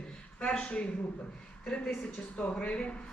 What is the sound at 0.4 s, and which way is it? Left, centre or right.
A man's voice, left.